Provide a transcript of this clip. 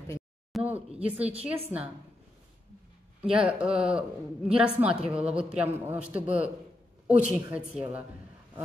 Но, если честно, я не рассматривала вот прям, чтобы очень хотела.